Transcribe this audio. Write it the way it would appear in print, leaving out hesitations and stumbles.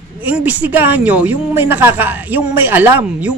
Imbestigahan nyo yung may alam, yung